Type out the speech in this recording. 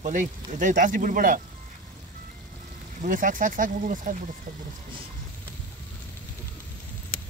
ಕೊಲೆ ಜಾಸ್ತಿ ಬಿಡ್ಬೇಡ, ಸಾಕು ಸಾಕು ಸಾಕು ಬಿಡು, ಸಾಕು ಬಿಡು, ಸಾಕು ಬಿಡು, ಸಾಕು.